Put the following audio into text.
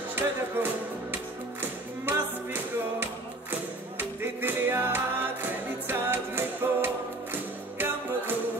2 דקות מספיקות, תתני לי יד ונצעד מפה, גם בגוף.